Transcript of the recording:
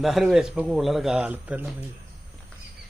എന്നാലും വിശപ്പ് കൂടുതലാണ് കാലത്ത് തന്നെ.